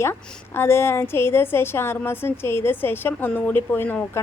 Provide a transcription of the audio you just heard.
അത് ചെയ്ത ശേഷം 6 മാസം ചെയ്ത ശേഷം ഒന്നുകൂടി പോയി നോക്കണം.